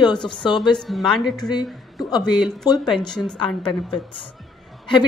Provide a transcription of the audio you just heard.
Years of service mandatory to avail full pensions and benefits. Heavy.